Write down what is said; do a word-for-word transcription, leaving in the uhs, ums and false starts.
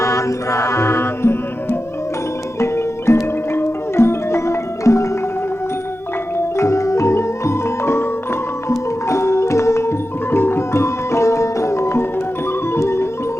นรัง